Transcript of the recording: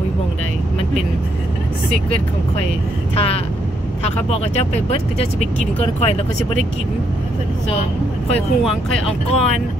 ຢູ່ໝ່ອງໃດ ມັນເປັນ secret ຂອງຂ້ອຍ. ຖ້າຂ້ອຍບອກກັບເຈົ້າໄປເບິດ ເຂົາເຈົ້າຊິໄປກິນກ່ອນຂ້ອຍ ແລ້ວຂ້ອຍຊິບໍ່ໄດ້ກິນ. ເພິ່ນຫວງ So ຂ້ອຍຫວງ ຂ້ອຍເອົາກ່ອນ.